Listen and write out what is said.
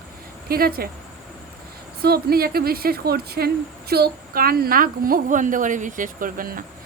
ঠিক আছে? সো আপনি যাকে বিশ্বাস করছেন, চোখ, কান, নাক, মুখ বন্ধ করে বিশ্বাস করবেন না।